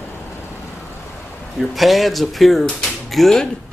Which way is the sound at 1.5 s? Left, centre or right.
Centre.